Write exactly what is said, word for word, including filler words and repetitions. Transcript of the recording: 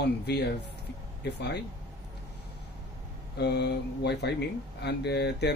On V F I, uh, Wi-Fi mean, and uh, turn.